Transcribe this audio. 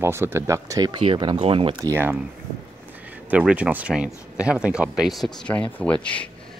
Also the duct tape here, but I'm going with the original strength. They have a thing called basic strength, which